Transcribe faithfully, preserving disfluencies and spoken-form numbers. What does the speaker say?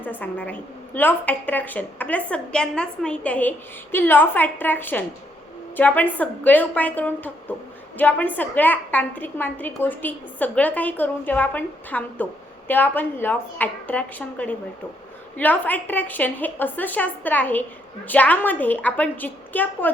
सांगणार आहे. Law of attraction आपल्या सगळ्यांनाच माहीत आहे की law of attraction, जेव्हा आपण सगळे उपाय करून थकतो, जेव्हा आपण सगळ्या तांत्रिक मांत्रिक गोष्टी सगळं काही करून जेव्हा आपण थांबतो, तेव्हा आपण लॉ ऑफ अट्रॅक्शनकडे वळतो. Law of attraction हे असं शास्त्र आहे ज्यामध्ये आपण जितक्या पॉ.